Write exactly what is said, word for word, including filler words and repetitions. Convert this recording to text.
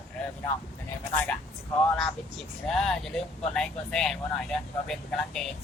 เออพี่น้องยังไงไปหน่อยกะสิขอลาปิดคลิปเด้ออย่าลืมกดไลค์กดแชร์ให้บ่หน่อยเด้อเพื่อเป็นกำลังใจ.